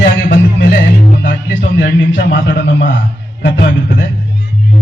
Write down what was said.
ಬಂದ ಮೇಲೆ ಒಂದು ಅಟ್ಲೀಸ್ಟ್ ಒಂದು 2 ನಿಮಿಷ ಮಾತಾಡೋ ನಮ್ಮ ಕರ್ತವ್ಯ ಆಗಿರ್ತದೆ.